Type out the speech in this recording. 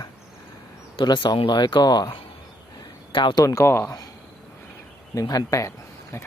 ต้นละ200ก็9ต้นก็1,800นะ